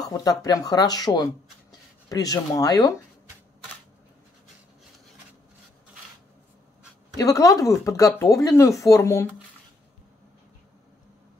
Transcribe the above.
Вот так прям хорошо прижимаю. И выкладываю в подготовленную форму.